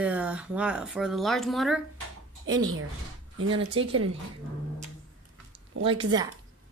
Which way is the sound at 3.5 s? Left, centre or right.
Centre.